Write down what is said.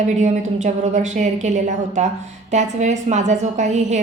Video मी तुमच्याबरोबर share केलेला होता. त्याच वेळेस माझा जो काही हेअर